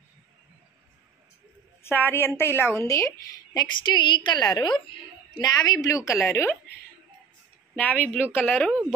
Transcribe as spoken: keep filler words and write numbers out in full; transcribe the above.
Sari అంతా ఇలా ఉంది. నెక్స్ట్ ఈ colour navy blue colour, navy blue colour.